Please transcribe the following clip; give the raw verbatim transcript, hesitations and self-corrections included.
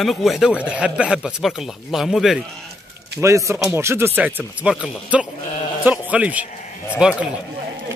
امامك وحده وحده، حبه حبه، تبارك الله، اللهم بارك، الله ييسر الأمور. شدوا السعيد تما، تبارك الله، طلقوا طلقوا، خليه يمشي، تبارك الله.